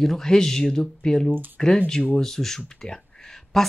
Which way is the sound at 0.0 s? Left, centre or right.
Centre.